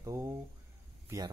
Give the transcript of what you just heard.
Itu biar.